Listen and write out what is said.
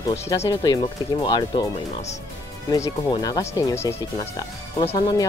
とを知らせるという目的もあると思います。ミュージックホーンを流して入線していきました。この三宮。